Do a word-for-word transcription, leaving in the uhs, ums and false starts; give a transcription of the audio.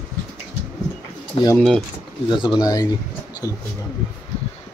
ये हमने इधर से बनाया ही नहीं, चलो कोई बात नहीं।